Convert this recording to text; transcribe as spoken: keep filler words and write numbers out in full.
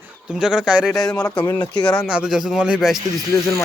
तुमच्याकडे काय रेट आहे ते मला कमेंट नक्की करा. आणि आता जसं तुम्हाला हे बॅच तर दिसली असेल.